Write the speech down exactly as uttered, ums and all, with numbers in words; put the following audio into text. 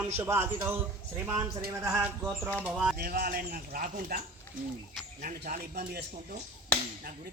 శుభ అతిథౌ శ్రీమాన్ శ్రీమతః గోత్రో భవ. దేవాలయం నాకు రాకుండా నన్ను చాలా ఇబ్బంది చేసుకుంటూ నా గుడి.